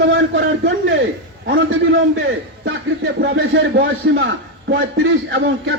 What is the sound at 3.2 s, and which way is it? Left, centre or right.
A man's voice, right.